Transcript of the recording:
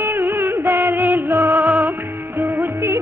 ఇందరిలో.